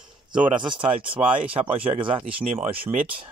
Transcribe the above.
So, das ist Teil 2. Ich habe euch ja gesagt, ich nehme euch mit.